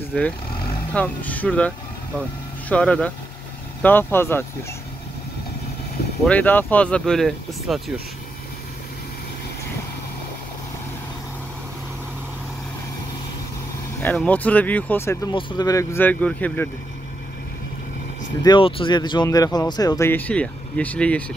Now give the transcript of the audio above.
Sizlere. Tam şurada bakın, şu arada daha fazla atıyor. Orayı daha fazla böyle ıslatıyor. Yani motor da büyük olsaydı motor da böyle güzel görükebilirdi. İşte D37 John Deere falan olsaydı, o da yeşil ya. Yeşile yeşil.